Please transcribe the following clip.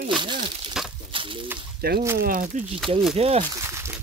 Chẳng là tôi chỉ chẳng thế.